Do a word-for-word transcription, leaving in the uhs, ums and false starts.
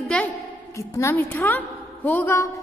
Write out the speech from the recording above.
हृदय कितना मीठा होगा।